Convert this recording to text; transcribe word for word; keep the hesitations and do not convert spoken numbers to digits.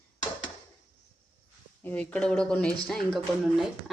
ఇగో ఇక్కడ కూడా కొన్ని వేసిన, ఇంకా కొన్ని ఉన్నాయి.